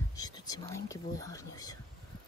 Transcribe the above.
Ще тут ці маленькі були гарні ось.